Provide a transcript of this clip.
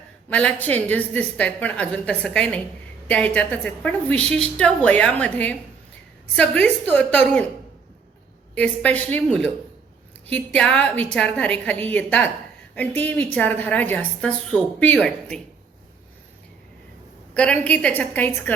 मला चेंजेस दिसत आहेत, पण अजून तसं काही नाही, त्या ह्याच्यातच आहेत. पण विशिष्ट वयामध्ये सगळीच तरुण, एस्पेशली मुलं, ही त्या विचारधारेखाली येतात आणि ती विचारधारा जास्त सोपी वाटते, कारण की त्याच्यात काहीच.